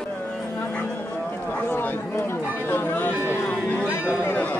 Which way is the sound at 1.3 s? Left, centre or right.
Left.